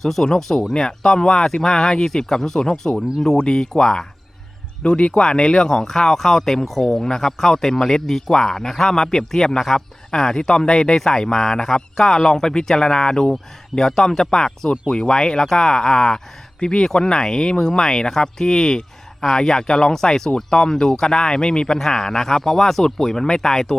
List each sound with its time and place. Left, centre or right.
0.0 s speech: centre
4.8 s speech: left; by 23.7 s centre